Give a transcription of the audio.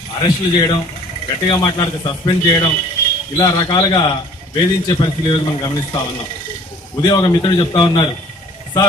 అరెస్టులు చేయడం, గట్టిగా మాట్లాడితే సస్పెండ్ చేయడం, ఇలా రకాలుగా వేధించే పరిస్థితులు ఈరోజు మనం గమనిస్తా ఉన్నాం. ఉదయం ఒక మిత్రుడు చెప్తా ఉన్నారు, సార్.